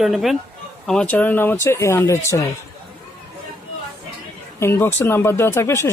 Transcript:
নেবেন। আমার চ্যানেলের নাম হচ্ছে A100 channel. ইনবক্সের নাম্বার দেওয়া থাকবে।